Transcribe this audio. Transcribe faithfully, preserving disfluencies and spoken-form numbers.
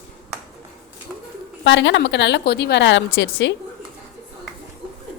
பாருங்கள், நமக்கு நல்லா கொதி வர ஆரம்பிச்சிருச்சு.